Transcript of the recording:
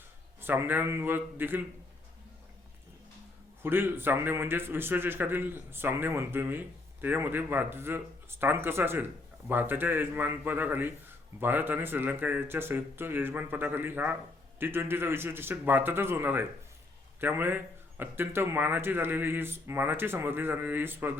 सामन्यांवर देखील, पुढील सामने म्हणजेच विश्वचषकातील सामने म्हणतोय मी, त्याच्यामध्ये भारताचं स्थान कसं असेल, भारताच्या यजमानपदाखाली भारत आणि श्रीलंका याच्या संयुक्त यजमानपदाखाली हा T20चा विश्वचषक भारतातच होणार आहे. त्यामुळे अत्यंत मानाची समजली जाणारी ही स्पर्धा.